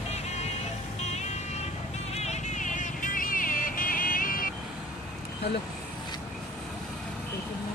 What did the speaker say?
Hello.